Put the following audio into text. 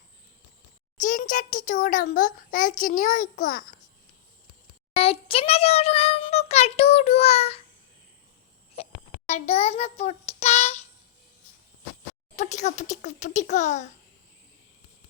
ചീൻചട്ടി ചൂടുമ്പോൾ വെളിച്ചെണ്ണ ഒഴിക്കുക. വെളിച്ചെണ്ണ ചൂടാകുമ്പോൾ കടുകിടുക. കടുവന്ന് പൊട്ടട്ടെ. പൊട്ടിക്കോ പൊട്ടിക്കോ പൊട്ടിക്കോ.